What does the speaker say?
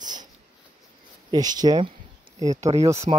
Ještě je to Real Smart.